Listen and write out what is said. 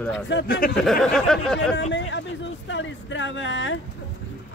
Zatančit s ženami, aby zůstaly zdravé.